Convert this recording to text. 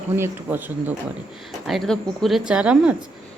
এখনই একটু পছন্দ করে। আর এটা তো পুকুরের চারা মাছ।